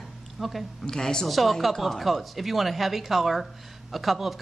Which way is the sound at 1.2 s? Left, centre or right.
Centre.